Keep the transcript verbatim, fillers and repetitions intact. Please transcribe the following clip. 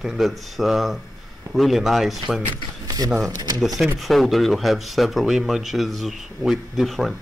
That's uh, really nice when in, a, in the same folder you have several images with different.